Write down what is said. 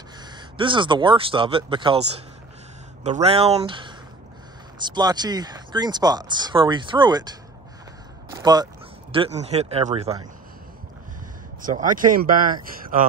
This is the worst of it because the round splotchy green spots where we threw it, but didn't hit everything. So I came back.